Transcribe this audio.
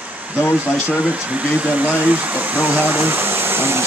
Those thy servants who gave their lives at Pearl Harbor on